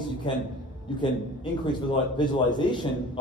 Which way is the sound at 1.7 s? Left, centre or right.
Centre.